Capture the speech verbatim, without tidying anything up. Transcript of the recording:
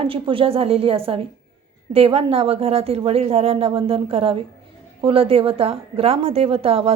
पूजा झालेली असावी. देवांना व घरातील वडीलधाऱ्यांना वंदन करावे. कुलदेवता, ग्रामदेवता.